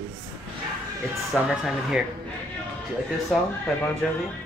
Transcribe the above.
It's summertime in here. Do you like this song by Bon Jovi?